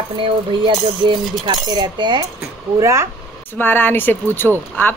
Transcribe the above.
अपने वो भैया जो गेम दिखाते रहते हैं पूरा, महारानी से पूछो आप।